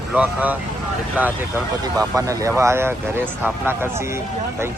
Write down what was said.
Block. એટલા આજે ગણપતિ બાપાને લેવા આવ્યા, ઘરે સ્થાપના કરશી. ત્રણ.